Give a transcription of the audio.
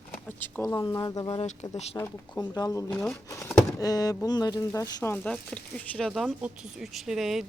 Açık olanlar da var arkadaşlar. Bu kumral oluyor. Bunların da şu anda 43 liradan 33 liraya.